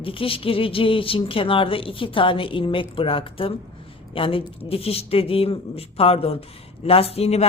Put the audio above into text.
Dikiş gireceği için kenarda iki tane ilmek bıraktım. Yani dikiş dediğim, pardon, lastiğini ben